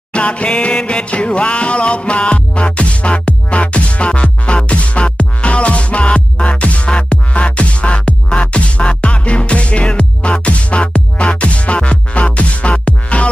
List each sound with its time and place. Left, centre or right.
0.1 s music: left